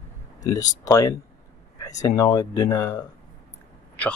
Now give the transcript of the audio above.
ال style بحيث ان هو يدينا.